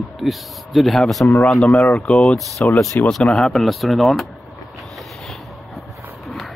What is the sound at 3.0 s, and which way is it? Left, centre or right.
Speech, left.